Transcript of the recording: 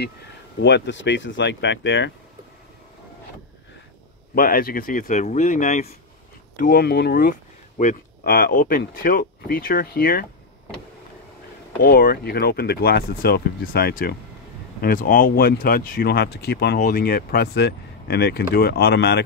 What the space is like back there. But as you can see, it's a really nice dual moonroof with open tilt feature here, or you can open the glass itself if you decide to. And it's all one touch. You don't have to keep on holding it, press it, and it can do it automatically.